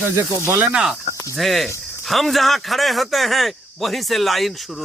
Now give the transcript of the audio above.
যে বলে না যে হাম যাহা খড়ে হতে হ্যাঁ वहीं से লাইন শুরু।